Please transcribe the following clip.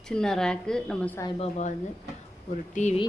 சின்ன ரேக்கு, நம்ம சாய்பாபா இது, ஒரு டிவி.